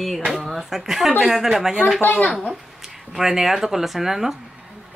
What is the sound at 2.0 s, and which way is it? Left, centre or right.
Speech, left.